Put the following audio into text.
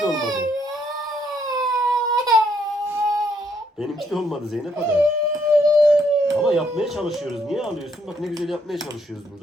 De olmadı. Benimki de olmadı Zeynep Ada. Ama yapmaya çalışıyoruz. Niye ağlıyorsun? Bak ne güzel yapmaya çalışıyoruz burada.